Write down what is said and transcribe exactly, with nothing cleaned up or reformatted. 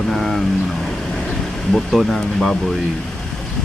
Ng ano, buto ng baboy.